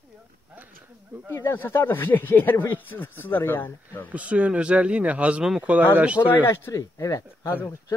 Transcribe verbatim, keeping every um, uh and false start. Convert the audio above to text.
Birden satardı bu şeyleri, bu suları yani. Bu suyun özelliği ne? Hazmı mı Hazmı kolaylaştırıyor? kolaylaştırıyor. Evet. Hazmı.